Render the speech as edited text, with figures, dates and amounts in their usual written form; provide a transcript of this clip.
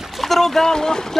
Druga lopta.